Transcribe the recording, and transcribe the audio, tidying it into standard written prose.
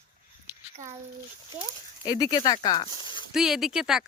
কালকে। এদিকে তাকা, তুই এদিকে তাকা।